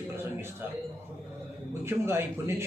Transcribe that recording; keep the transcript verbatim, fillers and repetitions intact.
ప్రసంగిస్తారు. ముఖ్యంగా ఈ పుణ్యక్షేత్రం.